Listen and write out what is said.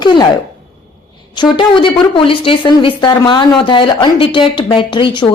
ઉકેલાયો. Chhota Udepur police station વિસ્તારમાં નોંધાયેલ અનડિટેક્ટ battery ચોરી.